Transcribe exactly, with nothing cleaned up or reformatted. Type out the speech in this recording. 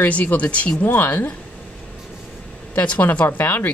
Is equal to T one. That's one of our boundary